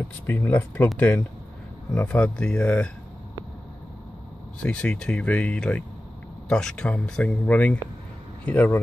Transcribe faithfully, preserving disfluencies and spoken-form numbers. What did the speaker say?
It's been left plugged in, and I've had the uh, C C T V like dash cam thing running, heater running.